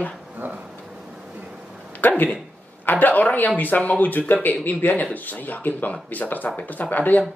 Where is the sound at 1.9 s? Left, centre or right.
Left.